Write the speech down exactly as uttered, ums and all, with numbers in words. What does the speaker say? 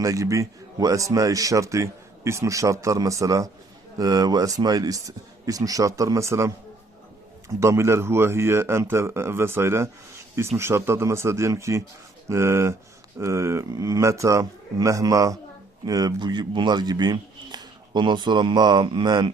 Gibi ve esma-i şartı, ismi şartlar mesela e, ve esma-il ismi şartlar mesela damirler huve, hiye, ente vesaire. İsmi şartlar da mesela diyelim ki e, e, meta, mehma, e, bu, bunlar gibi. Ondan sonra ma, men.